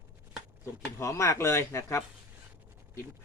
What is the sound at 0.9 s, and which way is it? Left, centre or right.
Speech, left.